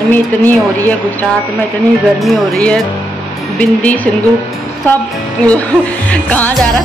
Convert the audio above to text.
गर्मी इतनी हो रही है गुजरात में, इतनी गर्मी हो रही है, बिंदी सिंदूर सब कहाँ जा रहा।